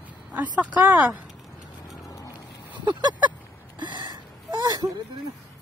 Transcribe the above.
Asa ka?